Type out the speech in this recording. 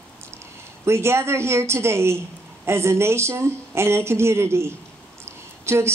We gather here today as a nation and a community to